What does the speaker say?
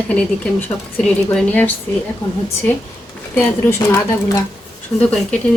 এখানে এদিকে আমি সব কিছু রেডি করে নিয়ে আসছি। এখন হচ্ছে পেঁয়াজ, রসুন, আদাগুলা সুন্দর করে কেটে।